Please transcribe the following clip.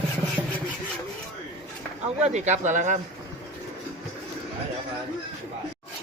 เอาว่าสิกลับสารคาม เดี๋ยวมา